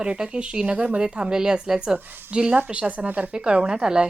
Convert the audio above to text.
पर्यटक हे श्रीनगरमध्ये थांबलेले असल्याचं जिल्हा प्रशासनातर्फे कळवण्यात आलं आहे.